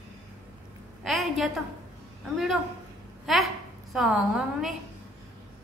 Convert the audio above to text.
Jatuh. Ambil dong. Songong nih.